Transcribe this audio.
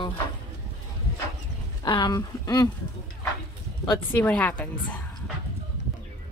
Let's see what happens.